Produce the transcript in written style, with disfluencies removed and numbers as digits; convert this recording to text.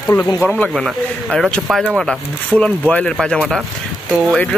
পরলে কোনো গরম লাগবে না। আর এটা হচ্ছে পায়জামাটা, ফুল অন বয়েলের পায়জামাটা। তো এই।